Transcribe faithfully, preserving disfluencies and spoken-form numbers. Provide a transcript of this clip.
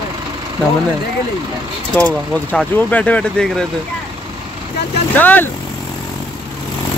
हमने तो होगा वो तो चाचू वो बैठे बैठे देख रहे थे। चल चल चल।